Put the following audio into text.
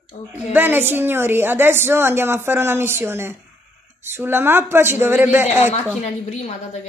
Okay. Bene signori, adesso andiamo a fare una missione. Sulla mappa ci dovrebbe... Vedete la macchina di prima, dato che